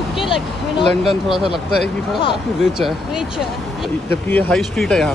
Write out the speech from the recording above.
Like, you know, London थोड़ा सा लगता है कि थोड़ा काफ़ी रिच है, रिच है, जबकि ये हाई स्ट्रीट है यहाँ।